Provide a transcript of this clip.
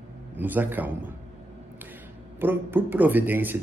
Nos acalma. Por providência.